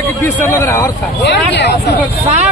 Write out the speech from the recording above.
20 साल लग रहा है और।